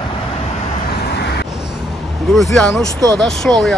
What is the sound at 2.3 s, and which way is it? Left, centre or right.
Speech, centre.